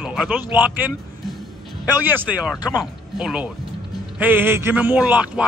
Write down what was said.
Are those lock-in? Hell yes, they are. Come on. Oh, Lord. Hey, give me more locked.